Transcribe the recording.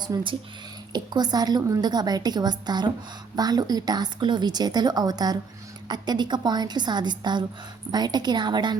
నుంచి ఎక్కువసార్లు ముందుగా బయటికి వస్తారో వాళ్ళు ఈ టాస్క్లో విజేతలు అవుతారు. అత్యధిక పాయింట్లు సాధిస్తారు. బయటకి రావడానికి.